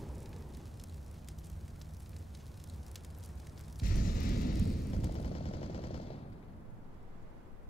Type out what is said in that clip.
(no speech)